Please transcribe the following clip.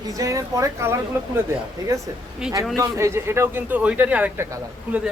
ডিজাইনের পরে কালারগুলো খুলে দেয়া, ঠিক আছে? এই যে অনেক একদম এই যে এটাও কিন্তু ওইটারই আরেকটা কালার খুলে দেয়া।